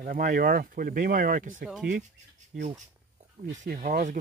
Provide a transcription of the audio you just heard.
Ela é maior, folha bem maior que essa aqui. E esse rosa que